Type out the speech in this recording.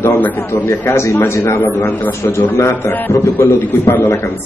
Donna che torni a casa, immaginarla durante la sua giornata, proprio quello di cui parla la canzone.